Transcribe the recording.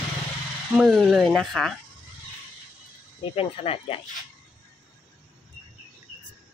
มือเลยนะคะ นี่เป็นขนาดใหญ่